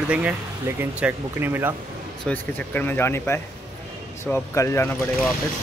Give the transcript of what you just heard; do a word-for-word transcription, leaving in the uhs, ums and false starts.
देंगे, लेकिन cheque book नहीं मिला, सो इसके चक्कर में जा नहीं पाए। सो अब कल जाना पड़ेगा वापस।